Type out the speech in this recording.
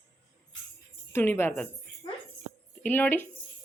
ತುಣಿಬಾರ್ದದು. ಇಲ್ಲಿ ನೋಡಿ.